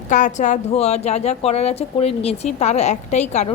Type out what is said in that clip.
কাচা ধোয়া যা যা করার আছে করে নিয়েছি। তার একটাই কারণ।